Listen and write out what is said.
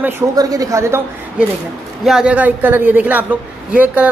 मैं शो करके दिखा देता हूँ। ये देख लें, ये आ जाएगा एक कलर, ये देख लें आप लोग, ये एक कलर।